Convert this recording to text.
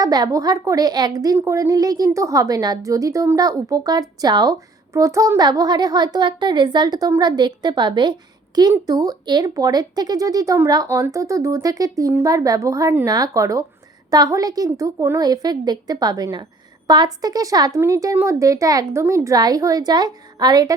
ব্যবহার করে একদিন করে নিলেই কিন্তু হবে না। যদি তোমরা উপকার চাও, প্রথম ব্যবহারে হয়তো একটা রেজাল্ট তোমরা দেখতে পাবে, কিন্তু এর পরের থেকে যদি তোমরা অন্তত 2 থেকে 3 বার ব্যবহার না করো তাহলে কিন্তু কোনো এফেক্ট দেখতে পাবে না। 5 থেকে 7 মিনিটের মধ্যে এটা একদমই ড্রাই হয়ে যায় আর এটা।